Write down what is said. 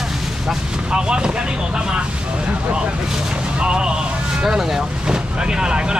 来，啊，我都欠你50吗？哦，哦，这个两个哦。来，紧来，过来。